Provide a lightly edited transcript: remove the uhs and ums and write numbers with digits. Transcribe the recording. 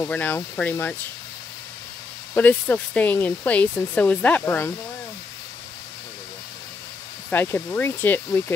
Over now, pretty much. But it's still staying in place, and so is that broom. If I could reach it, we could.